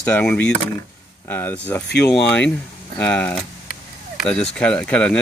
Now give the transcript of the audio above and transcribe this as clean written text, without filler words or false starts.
I'm going to be using, this is a fuel line. I just cut a